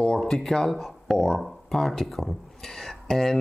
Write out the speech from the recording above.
Cortical or particle. And